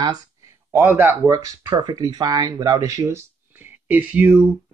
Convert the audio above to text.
All that works perfectly fine without issues. If you